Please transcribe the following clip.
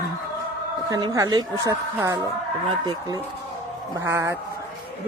ওখানে ভালোই প্রসাদ খাওয়ালো, তোমরা দেখলে, ভাত।